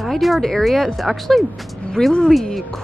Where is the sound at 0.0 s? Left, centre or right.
Centre.